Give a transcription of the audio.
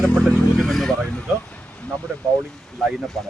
പ്രധാനപ്പെട്ട ചോദ്യം എന്ന് പറയുന്നത് നമ്മുടെ ബൗളിംഗ് ലൈനപ്പാണ്.